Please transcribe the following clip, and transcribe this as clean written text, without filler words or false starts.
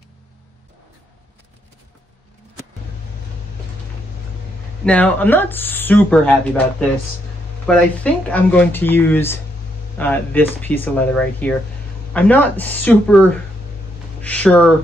Now, I'm not super happy about this, but I think I'm going to use this piece of leather right here. I'm not super sure.